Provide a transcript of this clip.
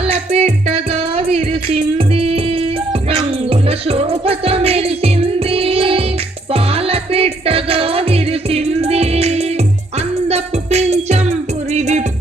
పాలపిట్టగా విరిసింది, రంగుల శోభతో మెరిసింది, పాలపిట్టగా విరిసింది, అందపు పించం పురి.